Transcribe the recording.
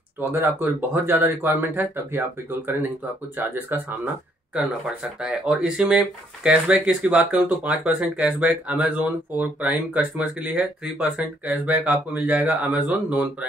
तो अगर आपको बहुत ज़्यादा रिक्वायरमेंट है तभी आप विड्रॉल करें, नहीं तो आपको चार्जेस का सामना करना पड़ सकता है। और इसी में कैशबैक की इसकी बात करूं तो 5% cashback Amazon for prime customers के लिए है, 3% कैशबैक आपको मिल जाएगा Amazon non prime.